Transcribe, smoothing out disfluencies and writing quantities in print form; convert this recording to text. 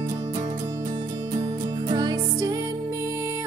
Christ in me,